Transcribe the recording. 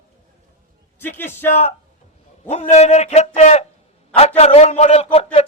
চিকিৎসা উন্নয়নের ক্ষেত্রে একটা রোল মডেল করতে।